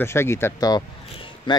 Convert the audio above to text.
Segített a